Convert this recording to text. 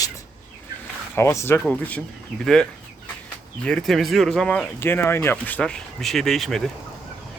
Hava sıcak olduğu için bir de yeri temizliyoruz ama gene aynı yapmışlar. Bir şey değişmedi.